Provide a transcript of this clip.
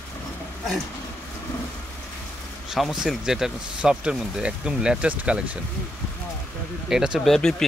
Shamu silk, যেটা সফটের মধ্যে একদম লেটেস্ট কালেকশন। এটা হচ্ছে বেবি।